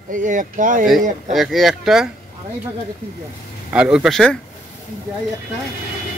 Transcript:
এই একটা, এই একটা, এই একটা, আর এই পাশে তিনটা, আর ওই পাশে তিনটা, এই একটা।